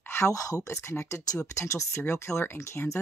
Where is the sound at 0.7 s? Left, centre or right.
Left.